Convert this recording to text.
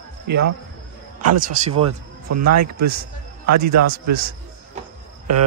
Ja, alles, was ihr wollt. Von Nike bis Adidas bis